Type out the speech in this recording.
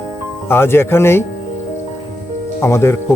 আজ এখানেই আমাদের।